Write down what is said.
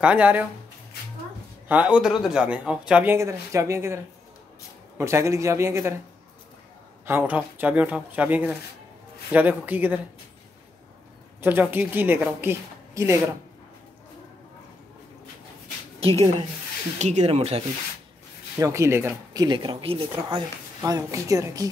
कहाँ जा रहे हो? हाँ उधर उधर जाते हैं। आओ, चाबियाँ किधर है? चाबियाँ किधर है? मोटरसाइकिल की चाबियाँ किधर है? हाँ उठाओ चाबियाँ, उठाओ चाबियाँ किधर है? जा देखो की किधर है। चल जाओ, की लेकर आओ, की लेकर आओ। की किधर है? की किधर है मोटरसाइकिल की? जाओ की लेकर आओ, की लेकर आओ, की लेकर आओ। आ जाओ आ जाओ। की किधर है? की?